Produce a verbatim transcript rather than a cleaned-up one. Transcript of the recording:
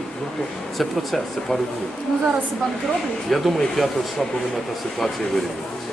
Ну, то це процес, це пару днів. Ну, зараз банки роблять. Я думаю, п'ятого числа повинна та ситуація вирівнятися.